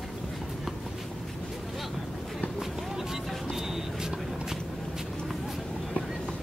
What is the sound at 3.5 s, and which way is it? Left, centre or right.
Vehicle, centre.